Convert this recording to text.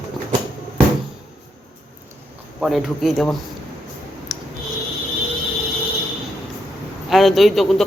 পরে ঢুকিয়ে দেবো। আর দই।